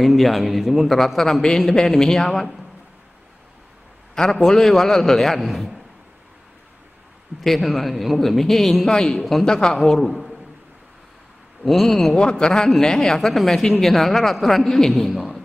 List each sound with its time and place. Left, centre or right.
0.0 s a man's voice: centre
4.1 s a man's voice: centre
7.4 s a man's voice: centre
11.6 s speech: centre
12.2 s a man's voice: centre